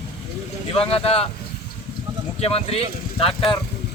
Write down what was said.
దివంగత ముఖ్యమంత్రి డాక్టర్.